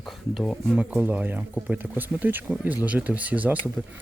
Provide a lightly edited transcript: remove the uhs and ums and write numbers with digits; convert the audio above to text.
До Миколая купити косметичку і зложити всі засоби.